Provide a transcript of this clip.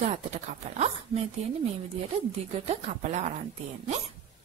අතට කපලා මේ තියෙන්නේ මේ විදිහට දිගට කපලා අරන් තියෙන්නේ.